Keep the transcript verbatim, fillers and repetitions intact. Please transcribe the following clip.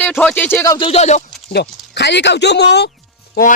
ઠોચી છે કહું છું. જો જો જો, ખાલી કહું છું હું.